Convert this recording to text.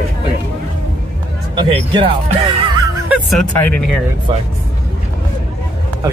Okay. Okay, get out. It's so tight in here, it sucks.